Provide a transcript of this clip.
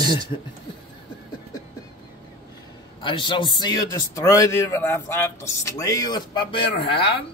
I shall see you destroyed even if I have to slay you with my bare hand.